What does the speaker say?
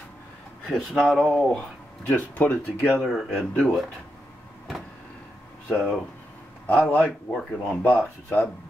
It's not all just put it together and do it. So I like working on boxes. I've